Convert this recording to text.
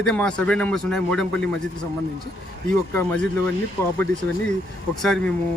అయితే మా survey numbers ఉన్నాయి మోడంపల్లి మస్జిద్కి సంబంధించి. ఈ ఒక్క మస్జిద్లో అన్ని ప్రాపర్టీస్ అన్నీ ఒకసారి మేము